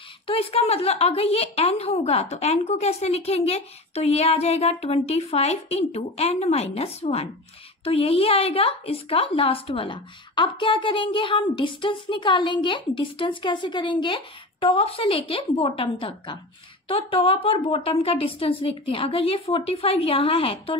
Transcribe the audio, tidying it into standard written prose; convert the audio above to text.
तो इसका मतलब अगर ये n होगा तो n को कैसे लिखेंगे, तो ये आ जाएगा 25 into n minus 1, तो यही आएगा इसका लास्ट वाला। अब क्या करेंगे, हम डिस्टेंस निकालेंगे। डिस्टेंस कैसे करेंगे, टॉप से लेके बॉटम तक का। तो टॉप और बॉटम का डिस्टेंस लिखते हैं। अगर ये 45 यहाँ है तो